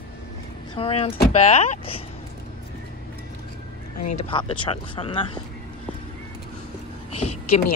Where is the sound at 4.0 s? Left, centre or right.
Left.